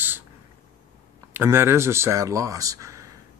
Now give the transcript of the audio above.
And that is a sad loss.